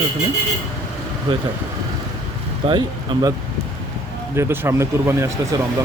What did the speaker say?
এখানে হয়ে থাকে। তাই আমরা যেহেতু সামনে কোরবানি আসতেছে, রমজান।